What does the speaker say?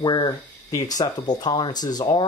where the acceptable tolerances are.